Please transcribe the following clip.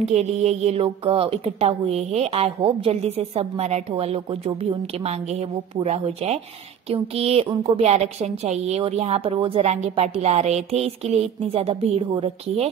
के लिए ये लोग इकट्ठा हुए हैं। I hope जल्दी से सब मराठों वालों को जो भी उनके मांगे हैं वो पूरा हो जाए, क्योंकि उनको भी आरक्षण चाहिए। और यहाँ पर वो जरांगे पाटिल आ रहे थे, इसके लिए इतनी ज्यादा भीड़ हो रखी है।